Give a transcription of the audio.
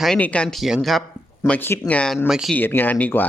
ช้ในการเถียงครับ มาคิดงานมา create งานดีกว่า